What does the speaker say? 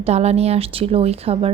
ডালা নিয়ে আসছিল ওই খাবার।